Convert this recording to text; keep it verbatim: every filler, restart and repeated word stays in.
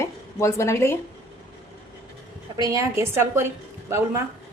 Balls બનાવી લઈએ. આપણે અહીંયા ગેસ ચાલુ કરી બાઉલમાં.